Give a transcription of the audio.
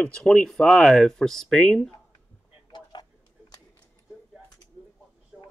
Of 25 for Spain.